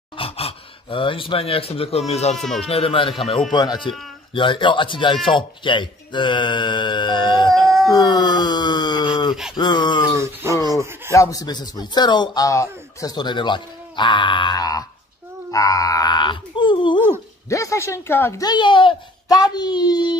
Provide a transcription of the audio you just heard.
Nicméně, jak jsem řekl, my za hercema už nejdeme, necháme open, ať si dělají, jo, ať si dělají, co chtějí. Já musím být se svojí dcerou a přesto nejde vlak. Kde je Sašenka? Kde je? Tady!